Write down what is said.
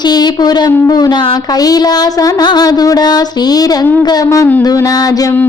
కాంచీపురంబున కైలాసనాథుడా శ్రీరంగమందున.